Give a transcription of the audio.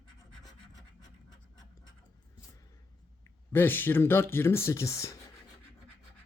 5, 24, 28.